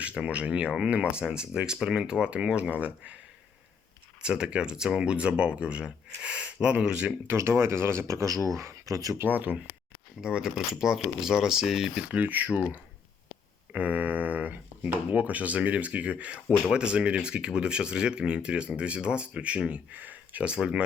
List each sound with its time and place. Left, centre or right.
0.0 s speech: centre
4.2 s speech: centre
7.3 s speech: right
9.3 s a sound: right
10.2 s speech: centre
12.0 s a sound: right
13.7 s a sound: right
15.1 s speech: right
20.5 s speech: centre